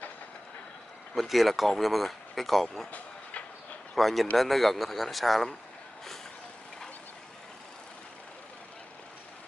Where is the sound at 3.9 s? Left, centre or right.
Centre.